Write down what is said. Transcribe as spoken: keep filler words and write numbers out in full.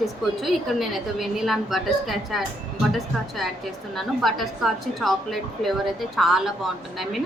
చేసుకోవచ్చు. ఇక్కడ నేనైతే vanilla and butterscotch butterscotch add చేస్తున్నాను. Butter scotch chocolate flavour అయితే చాలా బాగుంటుంది. I mean.